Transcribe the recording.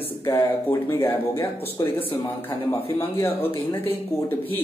Court में गायब हो गया, उसको लेकर सलमान खान ने माफी मांगी और कहीं ना कहीं कोर्ट भी।